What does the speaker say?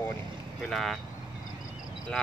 นี่เวลา ล